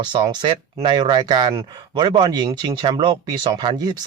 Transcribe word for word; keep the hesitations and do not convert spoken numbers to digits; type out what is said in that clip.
สอง เซตในรายการวอลเลย์บอลหญิงชิงแชมป์โลกปี สองพันยี่สิบสาม